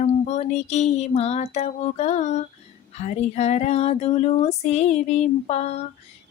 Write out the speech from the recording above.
అంబునికి మాతవుగా హరిహరాదులు సేవింప.